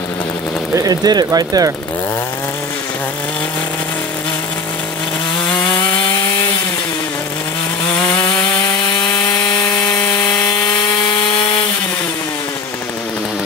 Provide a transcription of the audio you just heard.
It did it right there.